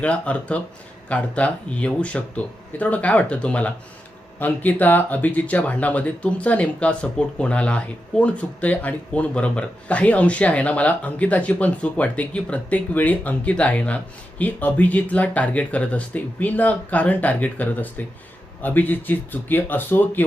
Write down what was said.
अर्थ काढता येऊ शकतो. मित्रांनो, काय वाटतं तुम्हाला? अंकिता अभिजितच्या भांडणामध्ये तुमचा नेमका सपोर्ट कोणाला आहे? कोण चुकतंय आणि कोण बरोबर? काही अंशी आहे ना, मला अंकिताची पण चूक वाटते की प्रत्येक वेळी अंकिता आहे ना, ही अभिजितला टार्गेट करत असते, विनाकारण टार्गेट करत असते. अभिजितची चुकी असो किंवा